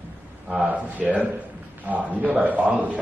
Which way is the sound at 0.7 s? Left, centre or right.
Right.